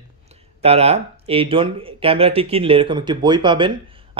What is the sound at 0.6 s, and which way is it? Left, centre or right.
Speech, centre.